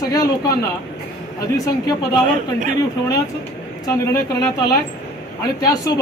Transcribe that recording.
सगळ्या लोकांना अधिसंख्य पदावर कंटिन्यू ठेवण्याचा निर्णय करण्यात आला आहे आणि त्यासोबत.